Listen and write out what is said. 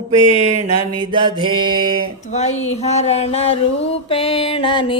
రూపేణ నిదధే. త్వయి హరణరూపేణ.